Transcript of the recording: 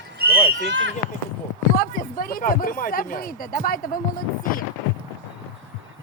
Давай, це інтелігентний футбол. Хлопці, зберіться, ви Захар, тримайте м'яч. все вийде. Давайте, ви молодці.